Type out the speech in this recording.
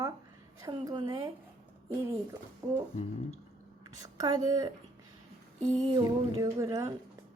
3분의 1이고 수카드 256은.